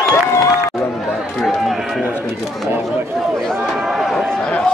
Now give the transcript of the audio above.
Running back here, number 4 is going to get the ball.